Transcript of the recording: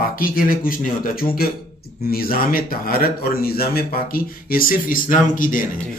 पाकी के लिए कुछ नहीं होता, चूंकि निज़ाम तहारत और निज़ाम पाकी ये सिर्फ इस्लाम की देन है।